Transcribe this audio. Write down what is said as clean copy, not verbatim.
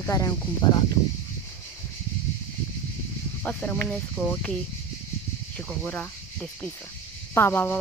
Care am cumpărat-o. O să rămâneți cu ochii și cu gura deschisă. Pa, pa, pa!